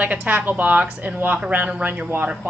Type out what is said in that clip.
Like a tackle box and walk around and run your water quality.